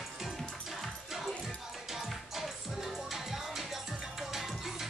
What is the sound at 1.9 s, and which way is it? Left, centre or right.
Music, centre.